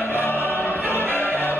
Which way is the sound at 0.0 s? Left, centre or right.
Left.